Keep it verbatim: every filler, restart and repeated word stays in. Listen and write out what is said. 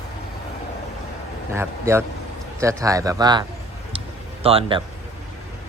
นะครับ เดี๋ยวจะถ่ายแบบว่าตอนแบบ